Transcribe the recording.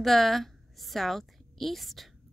The southeast.